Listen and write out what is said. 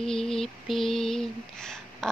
Alipin.